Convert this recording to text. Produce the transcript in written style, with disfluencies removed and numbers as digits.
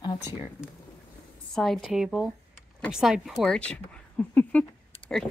Out to your side table or side porch where